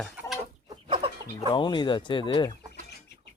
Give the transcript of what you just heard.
Brown இதாச்சு இது.